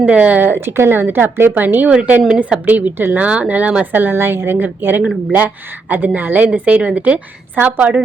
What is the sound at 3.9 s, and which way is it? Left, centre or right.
A woman's voice, right.